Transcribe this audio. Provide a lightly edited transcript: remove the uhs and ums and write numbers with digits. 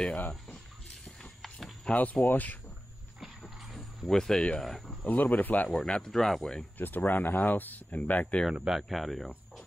A house wash with a little bit of flat work, not the driveway, just around the house and back there in the back patio.